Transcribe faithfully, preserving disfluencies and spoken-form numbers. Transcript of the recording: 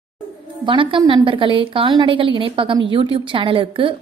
வணக்கம் நண்பர்களே, கால்நடைகள் இணைப்பகம் யூடியூப் சேனலுக்கு.